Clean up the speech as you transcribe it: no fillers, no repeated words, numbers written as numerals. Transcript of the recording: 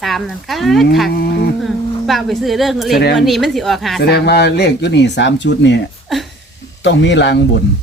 53นั่นค่ะค่ะ ฝากไปซื้อเรื่องเลขวันนี้มันสิออก53 แสดงว่าเลขอยู่นี่สามชุดนี่ ต้องมีรางบน